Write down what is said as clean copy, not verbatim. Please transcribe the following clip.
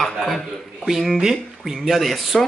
Quindi adesso.